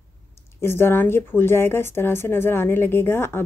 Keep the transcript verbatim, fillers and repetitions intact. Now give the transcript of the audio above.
इस दौरान ये फूल जाएगा, इस तरह से नज़र आने लगेगा। अब।